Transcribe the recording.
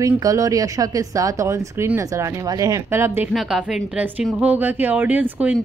Twinkle और यशा के साथ ऑन स्क्रीन नजर आने वाले हैं। अब देखना काफी इंटरेस्टिंग होगा कि ऑडियंस को इन